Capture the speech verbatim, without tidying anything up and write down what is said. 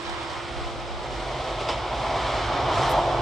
(no speech)